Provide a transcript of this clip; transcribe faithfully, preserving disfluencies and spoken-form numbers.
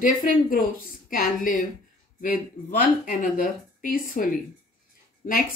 Different groups can live with one another peacefully. Next.